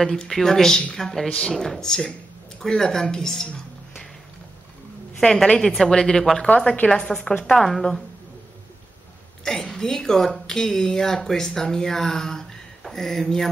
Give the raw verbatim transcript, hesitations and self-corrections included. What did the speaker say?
Di più La che vescica. La vescica. Sì, quella tantissimo. Senta, Letizia vuole dire qualcosa a chi la sta ascoltando? Eh, dico a chi ha questa mia, eh, mia